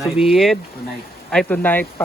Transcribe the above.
With Tonight. Ay, tonight.